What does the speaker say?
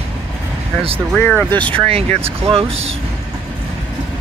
As the rear of this train gets close.